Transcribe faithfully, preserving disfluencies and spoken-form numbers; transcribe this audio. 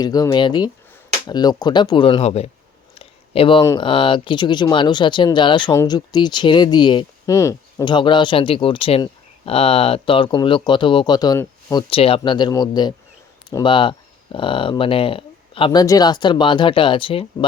দীর্ঘমেয়াদী লক্ষ্যটা পূরণ হবে। এবং কিছু কিছু মানুষ আছেন যারা সংযুক্তি ছেড়ে দিয়ে হুম ঝগড়া অশান্তি করছেন, তর্কমূলক কথোপকথন হচ্ছে আপনাদের মধ্যে, বা মানে আপনার যে রাস্তার বাধাটা আছে বা।